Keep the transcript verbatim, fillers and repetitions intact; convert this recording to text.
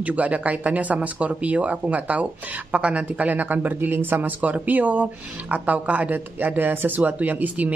Juga ada kaitannya sama Scorpio. Aku nggak tahu apakah nanti kalian akan berdealing sama Scorpio ataukah ada ada sesuatu yang istimewa.